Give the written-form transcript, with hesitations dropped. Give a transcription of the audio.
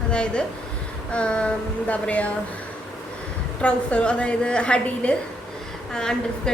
അതായത് എന്താ പറയുക, ട്രൗസർ, അതായത് അടിയിൽ അണ്ടർ.